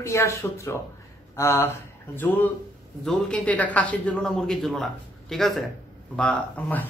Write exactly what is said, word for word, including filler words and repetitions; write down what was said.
ক্রিয়ার সূত্র, আহ joule, joule কিন্তু এটা খাসির জুলু না মুরগির জুলু না, ঠিক আছে? বা।